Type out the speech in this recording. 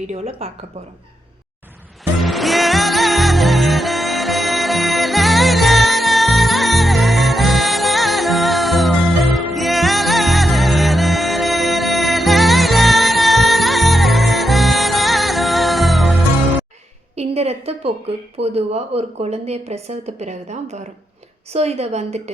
வீடியோவில் பார்க்க போகிறோம். இந்த இரத்தப்போக்கு பொதுவாக ஒரு குழந்தைய பிரசவத்துக்கு பிறகு தான் வரும். ஸோ இதை வந்துட்டு